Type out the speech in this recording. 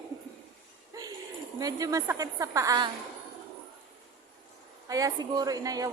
Medyo masakit sa paa. Kaya siguro inayaw.